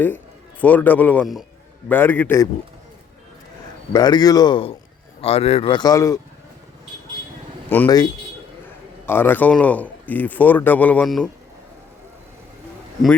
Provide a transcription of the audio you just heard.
411 Byadgi type. బ్యాడ్గిలో 6-7 రకాలు ఉన్నాయి. ఆ రకంలో ఈ 411.